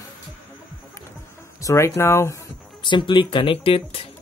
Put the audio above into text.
So right now, simply connect it.